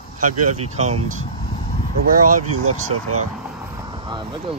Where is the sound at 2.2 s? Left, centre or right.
Right.